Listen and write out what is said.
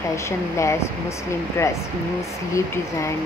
Fashion lace Muslim dress, new sleeve design.